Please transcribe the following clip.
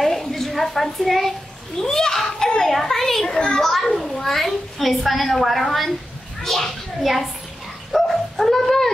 And did you have fun today? Yeah, it was fun in the water one. It was fun in the water one? Yeah. Yes. Oh, I love.